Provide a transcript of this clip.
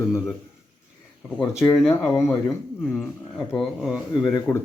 ഇടുന്നത്. അപ്പോൾ കുറച്ച് കഴിഞ്ഞാൽ അവൻ വരും. അപ്പോൾ ഇവരെ കൊടുത്തു.